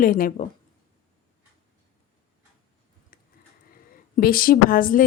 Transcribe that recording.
নেব। বেশি ভাজলে।